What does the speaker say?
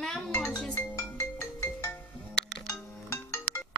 Mom watches.